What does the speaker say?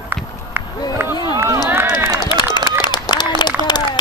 Bien. Dale,